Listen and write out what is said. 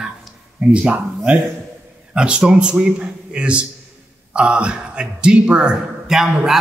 And he's got me, right? A stone sweep is a deeper down the rabbit.